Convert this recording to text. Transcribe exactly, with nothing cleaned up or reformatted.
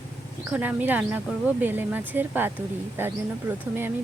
এখন আমি রান্না করব বেলে মাছের পাতুরি। তার জন্য প্রথমে আমি।